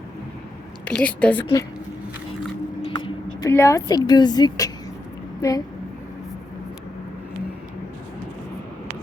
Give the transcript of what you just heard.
Please gözükme. Please gözükme.